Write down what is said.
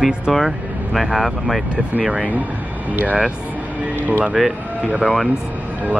Store, and I have my Tiffany ring. Yes, love it. The other ones, love.